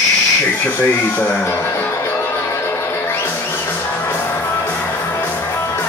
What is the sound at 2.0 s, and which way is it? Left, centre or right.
Music, left.